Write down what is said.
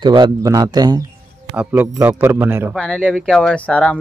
के बाद बनाते हैं। आप लोग ब्लॉग पर बने रहो। फाइनली अभी क्या हुआ है, सारा हम।